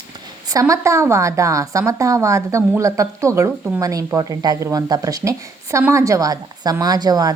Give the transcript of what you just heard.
ಸಮತಾವಾದ, ಸಮತಾವಾದದ ಮೂಲ ತತ್ವಗಳು ತುಂಬಾ ಇಂಪಾರ್ಟೆಂಟ್ ಆಗಿರುವಂಥ ಪ್ರಶ್ನೆ. ಸಮಾಜವಾದ.